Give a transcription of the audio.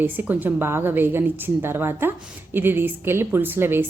వేసి కొంచెం బాగా వేగనిచ్చిన తర్వాత ఇది తీసుకెళ్ళి పులుసులో వేసి.